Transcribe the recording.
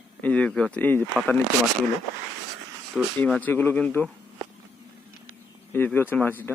এই যে দেখতে পাচ্ছেন, এই যে পাতার নিচে মাছিগুলো, তো এই মাছিগুলো কিন্তু এই দেখতে পাচ্ছেন মাছিটা।